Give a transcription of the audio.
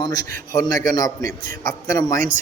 মানুষ হন না কেন, আপনার মাইন্ডসেট।